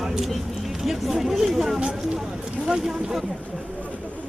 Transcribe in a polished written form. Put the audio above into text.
Як зробили ямку, була ямка.